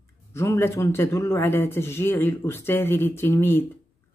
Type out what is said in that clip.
جملة تدل على تشجيع الأستاذ للتلميذ.